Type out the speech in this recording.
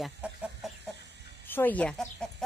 Що є?